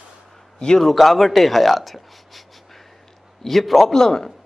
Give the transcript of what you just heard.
ये रुकावट हयात है, ये प्रॉब्लम है।